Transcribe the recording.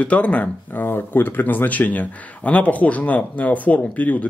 Утилитарное какое-то предназначение. Она похожа на форму периода.